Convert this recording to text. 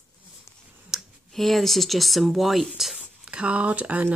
Here, this is just some white card and